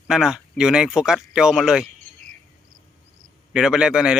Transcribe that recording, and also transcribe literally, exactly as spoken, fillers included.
นั่นน่ะ อยู่ในโฟกัสจอหมดเลย เดี๋ยวเราไปแลตัวไหน